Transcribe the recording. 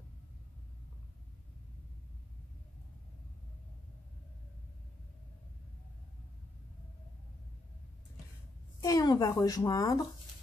Et on va rejoindre.